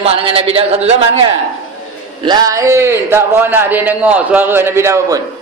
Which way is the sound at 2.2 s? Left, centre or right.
Centre.